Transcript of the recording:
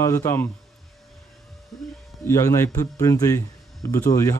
Ale to tam jak najprędzej, żeby to jechać.